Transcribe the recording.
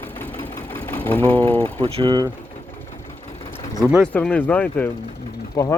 Воно хоче. З одної сторони, знаєте, погано.